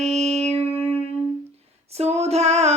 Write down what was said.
Sudha.